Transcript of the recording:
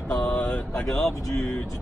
T'as grave du